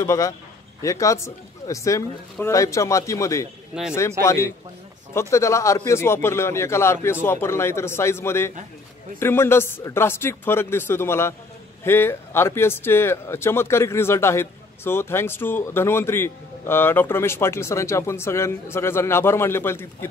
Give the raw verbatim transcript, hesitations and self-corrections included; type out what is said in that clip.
बघा, एकाच सेम टाईपच्या मातीमध्ये सेम पाणी, फक्त त्याला आरपीएस वापरलं आणि एकाला आरपीएस वापरलं नाही तर साईजमध्ये ट्रिमंडस ड्रास्टिक फरक दिसतोय तुम्हाला. हे आरपीएसचे चमत्कारिक रिझल्ट आहेत. So thanks to Dhanvantari, doctor Ramesh Patil सरांचे आपण सगळ्यां सगळ्या जणांनी आभार मानले पाहिजे की.